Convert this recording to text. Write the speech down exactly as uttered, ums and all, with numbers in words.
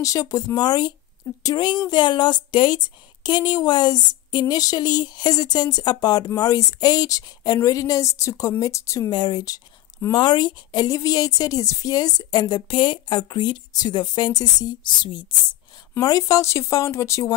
With Mari. During their last date, Kenny was initially hesitant about Mari's age and readiness to commit to marriage. Mari alleviated his fears and the pair agreed to the fantasy suites. Mari felt she found what she wanted.